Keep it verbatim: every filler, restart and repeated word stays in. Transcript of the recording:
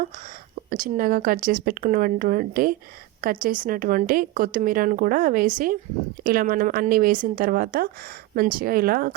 చిన్నగా కట్ చేసి పెట్టుకున్నటువంటి కట్ చేసినటువంటి కొత్తిమీరను కూడా వేసి ఇలా మనం అన్నీ వేసిన తర్వాత మంచిగా ఇలా.